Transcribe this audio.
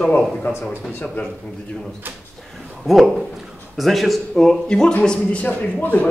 До конца 80-х, даже до 90-х. Вот. Значит, и вот в 80-е годы.